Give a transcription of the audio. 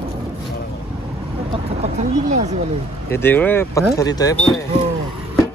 पत्थर पत्थर ही निकले यहाँ से वाले। ये देख रहे हो, पत्थर ही तो है पूरे।